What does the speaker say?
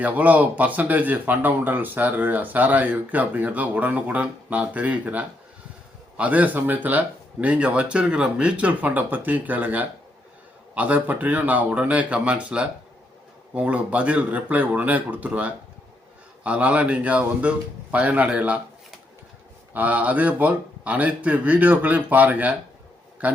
எவ்வளோ percentage fundamental ஷேராக இருக்குது அப்படிங்கிறத உடனுக்குடன் நான் தெரிவிக்கிறேன். அதே சமயத்தில் நீங்கள் வச்சிருக்கிற மியூச்சுவல் ஃபண்டை பற்றியும் கேளுங்க. அதை பற்றியும் நான் உடனே கமெண்ட்ஸில் உங்களுக்கு பதில் ரிப்ளை உடனே கொடுத்துருவேன். அதனால் நீங்கள் வந்து பயனடையலாம். அதே போல் அனைத்து வீடியோக்களையும் பாருங்கள்.